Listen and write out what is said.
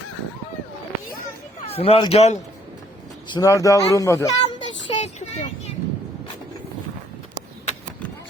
Çınar gel. Çınar daha vurulmadı. Şu anda şey tutuyor.